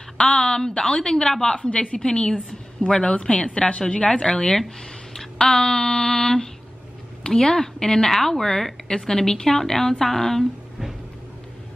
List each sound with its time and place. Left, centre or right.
0.4 s speech: left
1.5 s a woman's voice: left
2.0 s speech: left
2.8 s a woman's voice: left
3.3 s a woman's voice: left
4.3 s speech: centre
8.1 s a woman's voice: centre
8.9 s a woman's voice: left